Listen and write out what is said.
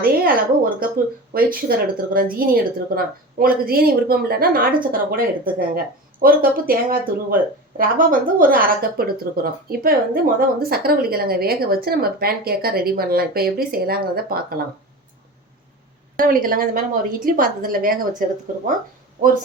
அதே அளவு ஒரு cup white sugar எடுத்துருக்குறோம், ஜீனி எடுத்துருக்குறோம். உங்களுக்கு ஜீனி விருப்பம் இல்லைன்னா நாட்டு சக்கரை கூட எடுத்துக்கோங்க. ஒரு கப்பு தேங்காய் துருவல், ரவை வந்து ஒரு அரை கப் எடுத்துருக்குறோம். இப்போ வந்து மொதல் வந்து சக்கரவள்ளி கிழங்கை வேக வச்சு நம்ம பேன் கேக்காக ரெடி பண்ணலாம். இப்போ எப்படி செய்யலாங்கிறத பார்க்கலாம். சக்கரவள்ளி கிழங்கு இந்த மாதிரி நம்ம ஒரு இட்லி பாத்திரத்தில் வேக வச்சு எடுத்துக்கிடுவோம். ஒரு